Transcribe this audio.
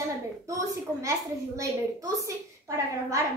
Bertucci com mestre Gilney Bertucci para gravar a